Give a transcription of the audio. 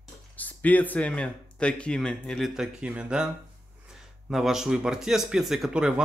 Специями такими или такими, да, на ваш выбор. Те специи, которые вам